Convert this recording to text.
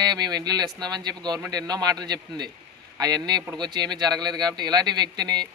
మేము ఇండ్లు ఇస్తున్నామని చెప్పి గవర్నమెంట్ ఎన్నో మాటలు చెప్తుంది. అవన్నీ ఇప్పటికొచ్చి ఏమీ జరగలేదు. కాబట్టి ఇలాంటి వ్యక్తిని.